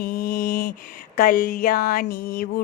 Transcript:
Kalyani.